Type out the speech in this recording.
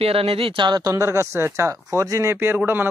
అనేది చాలా తొందరగా 4G Napier కూడా మనకు.